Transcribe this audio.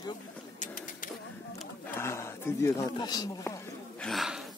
아, 드디어 다 왔다, 씨. 야.